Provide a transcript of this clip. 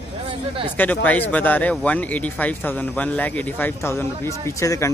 इसका जो प्राइस बता रहे हैं 185,000, 1,85,000 रुपीज़। पीछे से।